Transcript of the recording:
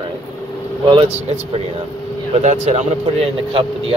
Well, it's pretty enough. But that's it. I'm going to put it in the cup with the